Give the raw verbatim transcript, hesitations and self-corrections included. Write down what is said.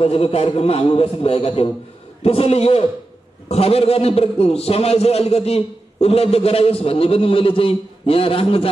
बजेको कार्यक्रममा हामी उपस्थित भएका थियौँ। त्यसैले यो खबर गर्ने समय चाहिँ अलिकति उपलब्ध गराइयोस् भन्ने पनि मैले चाहिँ यहाँ राख्न चाहन्छु।